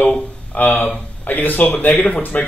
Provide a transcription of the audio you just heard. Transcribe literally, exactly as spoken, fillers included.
Um, I get a slope of negative, which makes